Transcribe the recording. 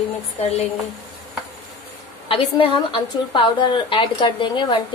Mix कर लेंगे। अब इसमें हम अमचूर पाउडर ऐड कर देंगे 1।